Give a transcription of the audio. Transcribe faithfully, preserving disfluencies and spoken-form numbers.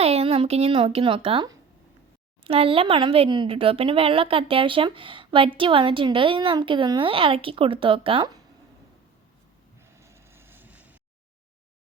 നമുക്കിനി നോക്കി നോക്കാം. നല്ല മണം വരുന്നുണ്ട് കേട്ടോ. പിന്നെ വെള്ളമൊക്കെ അത്യാവശ്യം വറ്റി വന്നിട്ടുണ്ട്. ഇനി നമുക്കിതൊന്ന് ഇളക്കി കൊടുത്തു നോക്കാം.